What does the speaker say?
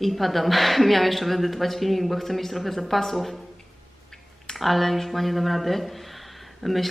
I padam. Miałam jeszcze wyedytować filmik, bo chcę mieć trochę zapasów, ale już chyba nie dam rady.